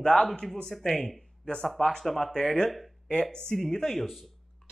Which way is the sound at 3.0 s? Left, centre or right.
Left.